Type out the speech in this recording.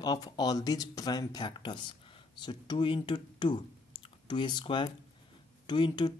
Of all these prime factors. So 2 into 2, 2 square, 2 into